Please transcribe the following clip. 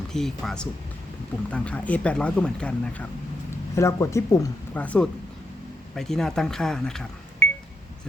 ที่ขวาสุดเป็นปุ่มตั้งค่า A800 ก็เหมือนกันนะครับ ให้เรากดที่ปุ่มขวาสุด ไปที่หน้าตั้งค่านะครับ